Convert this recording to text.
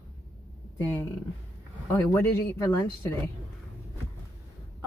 Dang. Okay, what did you eat for lunch today?